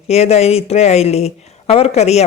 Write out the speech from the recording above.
ഏതായാലും ഇത്രയായില്ലേ, അവർക്കറിയാം.